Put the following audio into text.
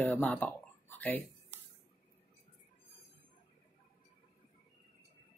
妈宝，OK。